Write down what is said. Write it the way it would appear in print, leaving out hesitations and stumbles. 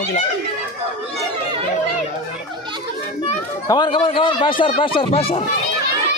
ಹೋಗಿಲ್ಲ. Come on, come on, come on, faster, faster, faster.